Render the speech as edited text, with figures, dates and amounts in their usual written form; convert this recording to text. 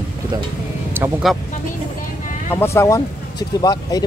Today. ขอบคุณครับ How much that one? 60 baht, 80.